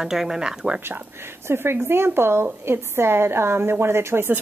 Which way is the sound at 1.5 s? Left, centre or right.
Right.